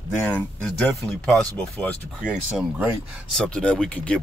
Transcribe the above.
Then it's definitely possible for us to create something great, something that we can get.